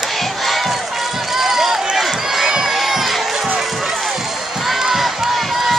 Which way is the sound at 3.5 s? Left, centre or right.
Centre.